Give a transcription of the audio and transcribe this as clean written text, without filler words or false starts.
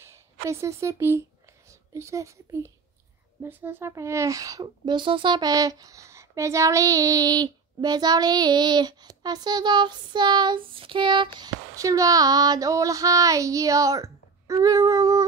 Mississippi, Mississippi, Mississippi, Mississippi, Missouri, Missouri, that's enough says children all higher.